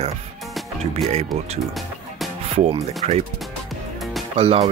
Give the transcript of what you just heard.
Enough to be able to form the crepe, allowing.